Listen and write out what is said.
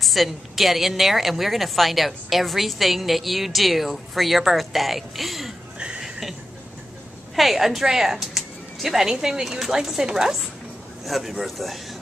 And get in there, and we're going to find out everything that you do for your birthday. Hey, Andrea, do you have anything that you would like to say to Russ? Happy birthday.